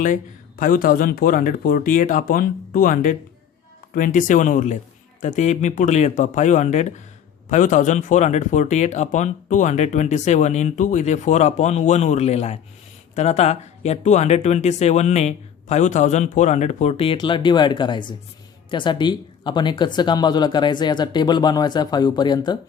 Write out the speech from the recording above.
5448 upon 227 उरलेत, तर ते मी पुढे लिहिलेत पहा, 5448 upon 227 into इथे 4 अपॉन 1 उरलेला आहे. तर आता या 227ने 5448ला डिवाईड करायचं. त्यासाठी आपण हे कच्चं काम बाजूला करायचं, याचा टेबल बनवायचा आहे फाईव्हपर्यंत.